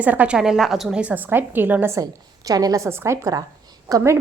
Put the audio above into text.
जर का चॅनलला अजूनही सबस्क्राईब केलं नसेल, चॅनलला सबस्क्राईब करा. कमेंट.